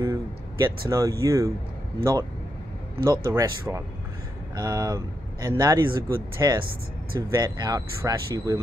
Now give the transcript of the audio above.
Get to know you, not the restaurant. And that is a good test to vet out trashy women.